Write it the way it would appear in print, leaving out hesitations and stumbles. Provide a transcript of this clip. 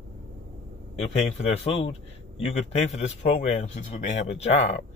You're paying for their food. You could pay for this program since when they have a job.